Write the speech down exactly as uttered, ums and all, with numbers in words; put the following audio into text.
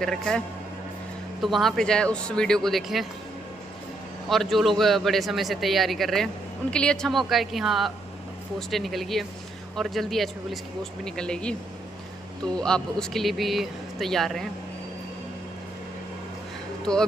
कर रखा है, तो वहाँ पे जाए, उस वीडियो को देखें। और जो लोग बड़े समय से तैयारी कर रहे हैं उनके लिए अच्छा मौका है कि हाँ पोस्टें निकल गई है और जल्दी H P police की पोस्ट भी निकलेगी, तो आप उसके लिए भी तैयार रहें। तो अब।